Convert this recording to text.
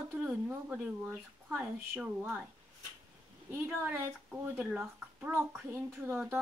True, nobody was quite sure why. Little Red Goldilocks broke into the